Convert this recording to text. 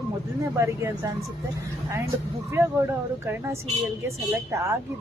ಮೊದಲನೇ ಬಾರಿಗೆ ಅಂತ ಅನಿಸುತ್ತೆ. ಆ್ಯಂಡ್ ಭವ್ಯ ಗೌಡ ಅವರು ಕರ್ಣ ಸೀರಿಯಲ್ಗೆ ಸೆಲೆಕ್ಟ್.